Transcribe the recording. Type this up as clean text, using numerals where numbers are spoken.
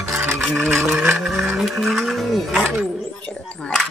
चलो तुम्हारा।